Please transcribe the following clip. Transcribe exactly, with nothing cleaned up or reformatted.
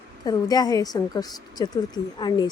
तर उद्या आहे संकष्ट चतुर्थी आणि.